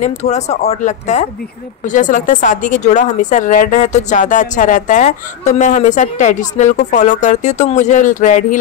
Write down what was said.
में थोड़ा सा ऑड लगता है। मुझे ऐसा लगता है शादी के जोड़ा हमेशा रेड रहे तो ज़्यादा अच्छा रहता है, तो मैं हमेशा ट्रेडिशनल को फॉलो करती हूँ, तो मुझे रेड ही।